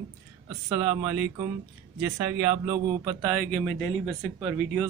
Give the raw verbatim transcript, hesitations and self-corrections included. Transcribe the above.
अस्सलाम वालेकुम। जैसा कि आप लोगों को पता है कि मैं डेली बेसिक पर वीडियोस।